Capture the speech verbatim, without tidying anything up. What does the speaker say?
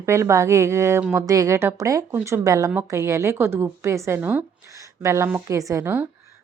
ఉల్లిపాయలు బాగా ఎగే ముద్ద ఎగేటప్పుడే కొంచెం బెల్లం ముక్క వేయాలి. కొద్దిగా ఉప్పు వేసాను, బెల్లం ముక్క వేసాను.